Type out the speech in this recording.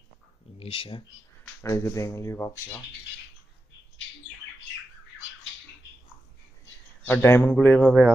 ইংলিশে। আর এই যে বেঙ্গলির বাচ্চা। আর ডায়মন্ডগুলো এভাবে।